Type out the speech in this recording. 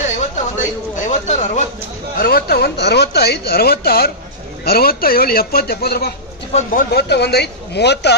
51, 5, 56, 60, 61, 65, 66, 67, 70, 70 ರೂಪಾಯಿ, 20, 31, 5, 30.